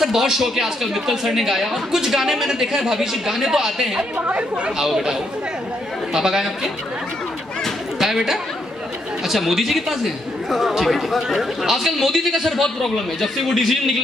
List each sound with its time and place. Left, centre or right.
0.0 s a man's voice: centre
6.1 s a man's voice: centre
8.0 s a man's voice: centre